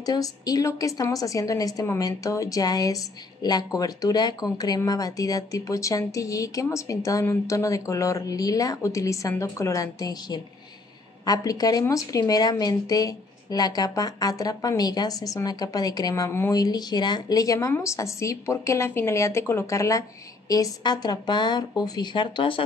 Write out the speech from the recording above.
Y lo que estamos haciendo en este momento ya es la cobertura con crema batida tipo chantilly que hemos pintado en un tono de color lila utilizando colorante en gel. Aplicaremos primeramente la capa Atrapamigas, es una capa de crema muy ligera. Le llamamos así porque la finalidad de colocarla es atrapar o fijar todas